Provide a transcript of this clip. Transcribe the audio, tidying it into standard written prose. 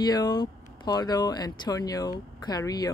Leopoldo Antonio Carrillo.